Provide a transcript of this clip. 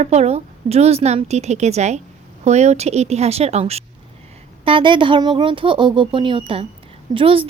তারপরও দ্রুজ নামটি থেকে যায়, হয়ে ওঠে ইতিহাসের অংশ। তাদের ধর্মগ্রন্থ ও গোপনীয়তা। দ্রুজ।